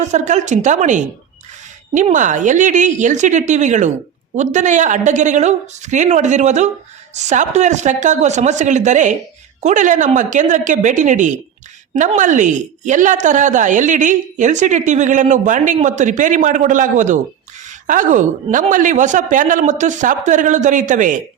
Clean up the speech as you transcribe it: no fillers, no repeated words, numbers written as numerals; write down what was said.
Circle, Chintamani. ನಿಮ್ಮ LED, LCD ಟಿವಿಗಳು ಉದ್ದನೆಯ ಅಡ್ಡಗೆರೆಗಳು, ಸ್ಕ್ರೀನ್ ಒಡೆದಿರುವುದು, ಸಾಫ್ಟ್ವೇರ್ ಸ್ಟಕ್ ಆಗುವ ಸಮಸ್ಯೆಗಳಿದ್ದರೆ ಕೂಡಲೇ ನಮ್ಮ ಕೇಂದ್ರಕ್ಕೆ ಭೇಟಿ ನೀಡಿ. ನಮ್ಮಲ್ಲಿ ಎಲ್ಲ ತರಹದ ಎಲ್ಇಡಿ, ಎಲ್ಸಿಡಿ ಟಿವಿಗಳನ್ನು ಬಾಂಡಿಂಗ್ ಮತ್ತು ರಿಪೇರಿ ಮಾಡಿಕೊಡಲಾಗುವುದು ಹಾಗೂ ನಮ್ಮಲ್ಲಿ ಹೊಸ ಪ್ಯಾನಲ್ ಮತ್ತು ಸಾಫ್ಟ್ವೇರ್ಗಳು ದೊರೆಯುತ್ತವೆ.